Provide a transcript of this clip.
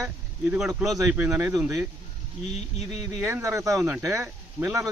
ఇది కూడా క్లోజ్ అయిపోయింది అనేది ఉంది. ఇది ఏం జరుగుతూ ఉందంటే మిల్లర్ల.